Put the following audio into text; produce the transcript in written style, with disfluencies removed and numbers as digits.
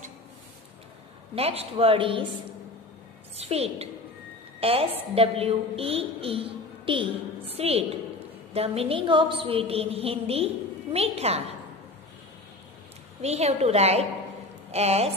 Next word is sweet. S-W-E-E-T, sweet. The meaning of sweet in Hindi, meetha. We have to write S.